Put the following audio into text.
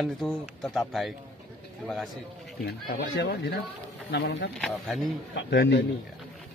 Itu tetap baik. Terima kasih. Dengan Bapak siapa, jenengan? Nama lengkap? Bani. Pak Bani.